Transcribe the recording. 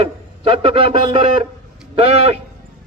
চট্টগ্রাম বন্দরের বয়স।